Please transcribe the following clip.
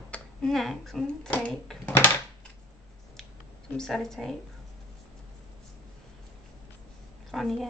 Next, I'm going to take some sellotape on the